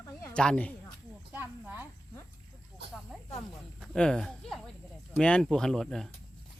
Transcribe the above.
จานนี่ ปลูกจำนะ ปลูกจำเลย เออ ปลูกเลี้ยงไว้นี่ก็ได้ แม่นปลูกหันรถเออ